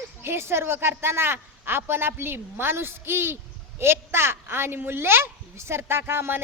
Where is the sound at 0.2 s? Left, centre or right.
Right.